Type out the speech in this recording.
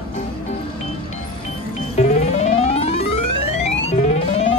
(no speech)